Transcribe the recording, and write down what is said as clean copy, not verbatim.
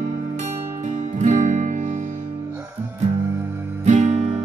(no speech)